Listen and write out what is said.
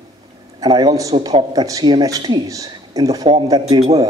And I also thought that CMHTs, in the form that they were,